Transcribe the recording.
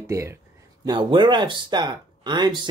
There. Now, where I've stopped, I'm